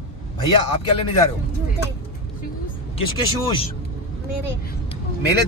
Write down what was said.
भैया आप क्या लेने जा रहे हो? जूते। किसके शूज? मेरे। मेरे।